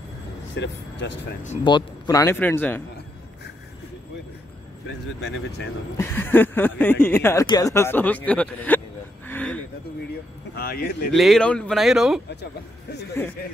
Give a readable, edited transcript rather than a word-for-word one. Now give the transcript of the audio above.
सिर्फ just friends. बहुत पुराने फ्रेंड्स हैं। Friends with benefits हैं दोनों। यार क्या सोचते हो? ये लेता तू वीडियो। हाँ ये ले ही रहा हूँ, बना ही रहा हूँ। अच्छा।